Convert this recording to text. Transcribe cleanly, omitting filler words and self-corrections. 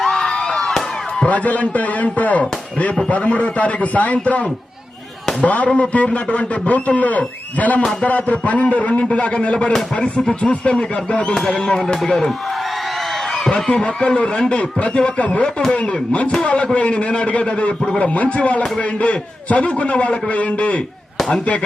ప్రజలంటే ఏంటో రేపు 13వ తారీఖు సాయంత్రం బారులు తీరినటువంటి బూతుల్లో జనం అర్ధరాత్రి 12, 2 దాకా నిలబడిన పరిస్థితి చూస్తే మీకు అర్థమవుతుంది. జగన్మోహన్ రెడ్డి గారు, ప్రతి ఒక్కళ్ళు రండి, ప్రతి ఒక్క ఓటు వేయండి, మంచి వాళ్లకు వేయండి. నేను అడిగేది అదే, ఎప్పుడు కూడా మంచి వాళ్లకు వేయండి, చదువుకున్న వాళ్ళకు వేయండి, అంతే.